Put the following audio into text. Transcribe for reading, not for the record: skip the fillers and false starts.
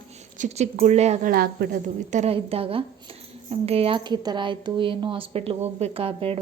ಚಿಕ್ಕ ಚಿಕ್ಕ ಗುಳ್ಳೆಗಳಾಗ್ಬಿಡೋದು. ಈ ಥರ ಇದ್ದಾಗ ನಮಗೆ ಯಾಕೆ ಈ ಥರ ಆಯಿತು, ಏನು ಹಾಸ್ಪಿಟ್ಲಿಗೆ ಹೋಗ್ಬೇಕಾ ಬೇಡವಾ.